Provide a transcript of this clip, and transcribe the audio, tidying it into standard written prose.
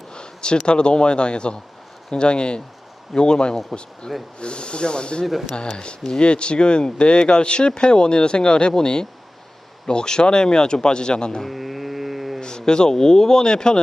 질타를 너무 많이 당해서 굉장히 욕을 많이 먹고 있습니다. 네, 여기서 포기하면 안 됩니다. 아, 이게 지금 내가 실패 원인을 생각을 해보니 럭셔리미아 좀 빠지지 않았나. 그래서 5번의 편은.